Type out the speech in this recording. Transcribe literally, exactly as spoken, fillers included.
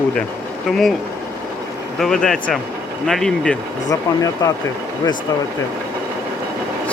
Буде. Тому доведеться на лімбі запам'ятати, виставити.